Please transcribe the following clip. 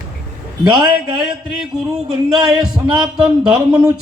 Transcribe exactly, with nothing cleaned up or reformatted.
ગાય ગાયત્રી ગુરુ ગંગા એ સનાતન ધર્મનું.